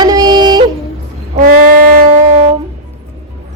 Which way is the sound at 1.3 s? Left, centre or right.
Right.